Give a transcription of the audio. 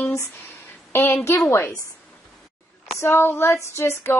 And giveaways. So let's just go.